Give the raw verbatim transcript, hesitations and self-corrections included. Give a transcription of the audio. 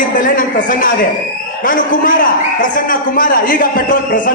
ಮೇಲೆ ನಾನು ಪ್ರಸನ್ನ ಆದೆ. ನಾನು ಕುಮಾರ, ಪ್ರಸನ್ನ ಕುಮಾರ, ಈಗ ಪೆಟ್ರೋಲ್ ಪ್ರಸನ್ನ.